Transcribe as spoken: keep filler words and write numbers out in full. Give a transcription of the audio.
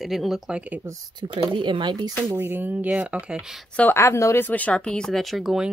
It didn't look like it was too crazy. It might be some bleeding. Yeah, okay. So I've noticed with Sharpies that you're going